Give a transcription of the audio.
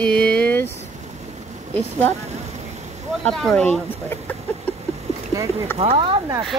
Is what? A parade.